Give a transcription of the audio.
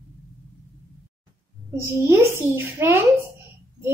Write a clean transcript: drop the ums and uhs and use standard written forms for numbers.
Do you see, friends?